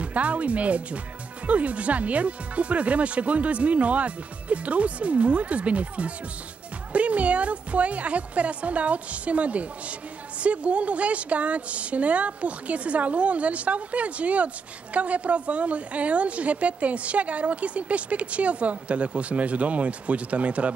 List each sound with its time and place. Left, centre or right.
0.0 s a woman's voice: right